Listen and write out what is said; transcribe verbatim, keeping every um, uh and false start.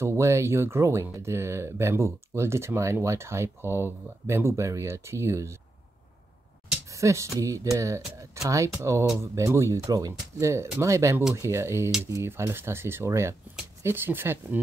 So where you're growing the bamboo will determine what type of bamboo barrier to use. Firstly, the type of bamboo you're growing. The, my bamboo here is the Phyllostachys aurea. It's in fact